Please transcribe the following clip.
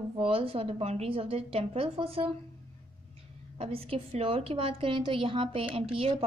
Walls और the boundaries of the temporal fossa. अब इसके फ्लोर की बात करें तो यहाँ पे एंटीरियर।